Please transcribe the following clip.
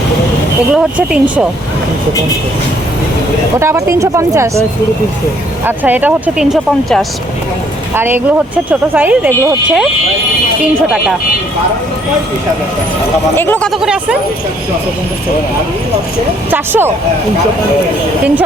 এগুলো হচ্ছে 300, ওটা আবার 350। আচ্ছা, এটা হচ্ছে 350। আর এগুলো হচ্ছে ছোট সাইজ, এগুলো হচ্ছে 300 টাকা। এগুলো কত করে আছে? 400, 300।